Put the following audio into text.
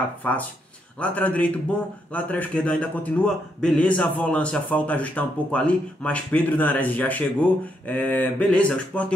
Fácil. Lateral direito bom, lateral esquerdo ainda continua, beleza, a volância falta ajustar um pouco ali, mas Pedro Naressi já chegou, beleza, o Sport tem